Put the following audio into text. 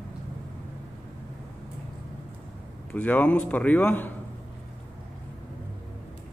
Pues ya vamos para arriba.